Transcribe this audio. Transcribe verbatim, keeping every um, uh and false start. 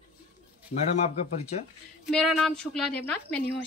Madam, आपका परिचय? मेरा नाम शुक्ला देवनाथ, मैं न्यू।